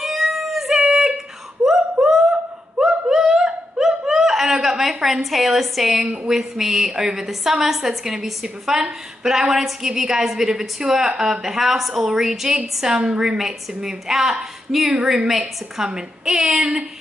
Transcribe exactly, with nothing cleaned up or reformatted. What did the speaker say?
Music! Woo woo, woo woo, woo woo. And I've got my friend Taylor staying with me over the summer, so that's gonna be super fun. But I wanted to give you guys a bit of a tour of the house, all rejigged. Some roommates have moved out, new roommates are coming in.